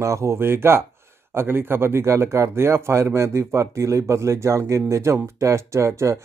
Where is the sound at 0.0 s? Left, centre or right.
Right.